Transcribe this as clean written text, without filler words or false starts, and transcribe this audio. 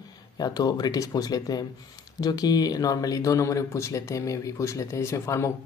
या तो ब्रिटिश पूछ लेते हैं, जो कि नॉर्मली 2 नंबर में पूछ लेते हैं, में भी पूछ लेते हैं, जिसमें।